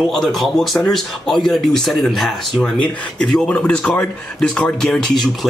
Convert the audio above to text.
No other combo extenders. All you gotta do is set it and pass. You know what I mean? If you open up with this card, this card guarantees you play.